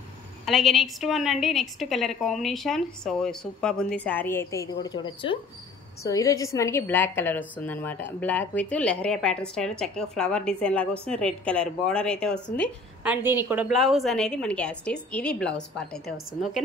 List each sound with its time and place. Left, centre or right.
0.5 s a woman's voice: centre
13.0 s a woman's voice: centre